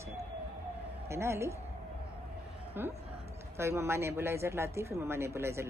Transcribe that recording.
है ना अली? तो अभी मम्मा नेबुलाइजर लाती, फिर मम्मा नेबुलाइजर।